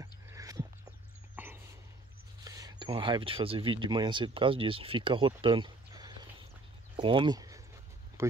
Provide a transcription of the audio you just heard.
Tem uma raiva de fazer vídeo de manhã cedo por causa disso. Fica rotando. Come, depois.